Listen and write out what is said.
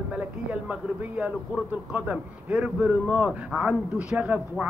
الملكية المغربية لكرة القدم. هيرفي رينار عنده شغف.